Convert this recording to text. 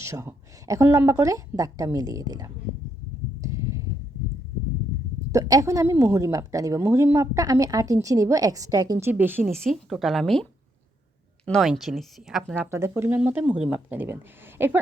সহ। এখন লম্বা করে দাগটা মিলিয়ে দিলাম। তো এখন আমি মুহুরি মাপটা নিব। মুহুরি মাপটা আমি 8 ইঞ্চি নিব, এক্সট্রা 1 ইঞ্চি বেশি নিছি, টোটাল আমি 9 ইঞ্চি নিছি। আপনারা আপনাদের পরিমাণ মতো মুহুরি মাপটা নেবেন। এরপর